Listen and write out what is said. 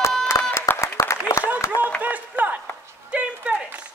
We shall draw first blood. Dame Ferris.